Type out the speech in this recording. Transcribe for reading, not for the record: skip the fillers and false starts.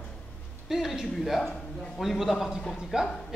Péritubulaire au niveau de la partie corticale.